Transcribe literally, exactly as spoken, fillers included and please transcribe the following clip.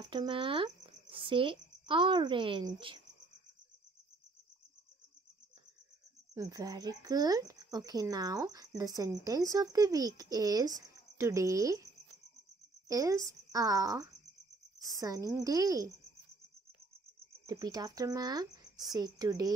After ma'am, say orange. Very good. Okay, now the sentence of the week is today is a sunny day. Repeat after ma'am. Say today.